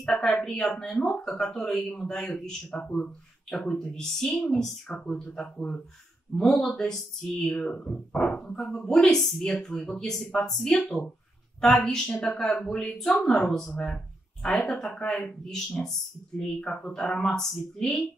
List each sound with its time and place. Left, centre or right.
0.0 s speech: centre
2.8 s speech: centre